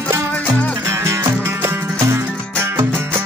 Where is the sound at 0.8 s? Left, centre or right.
Right.